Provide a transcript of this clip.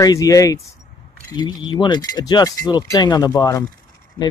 Crazy Eights, you want to adjust this little thing on the bottom. Maybe.